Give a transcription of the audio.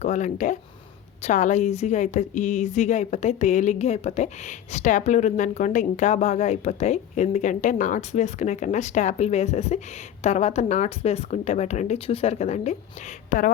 చేసుకోవాలంటే చాలా ఈజీగా అయిపోతాయి, తేలిగ్గా అయిపోతాయి. స్టాప్లర్ ఉందనుకోండి ఇంకా బాగా అయిపోతాయి. ఎందుకంటే నాట్స్ వేసుకునే కన్నా స్టాపులు వేసేసి తర్వాత నాట్స్ వేసుకుంటే బెటర్ అండి. చూసారు కదండి. తర్వాత.